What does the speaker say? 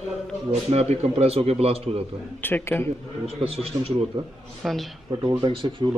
वो अपने आप ही कंप्रेस होकर ब्लास्ट हो जाता है। ठीक है। ठीक है, तो उसका सिस्टम शुरू होता है। हाँ जी। पेट्रोल टैंक से फ्यूल।